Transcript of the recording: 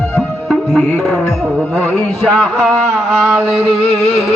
দেখো মহিষাল রে।